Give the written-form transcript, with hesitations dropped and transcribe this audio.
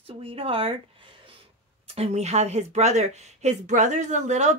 Sweetheart. And we have his brother. His brother's a little